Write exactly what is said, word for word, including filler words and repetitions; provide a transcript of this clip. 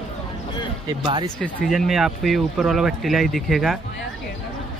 ये बारिश के सीजन में आपको ये ऊपर वाला टीला ही दिखेगा।